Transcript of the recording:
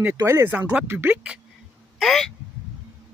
Nettoyer les endroits publics. Hein?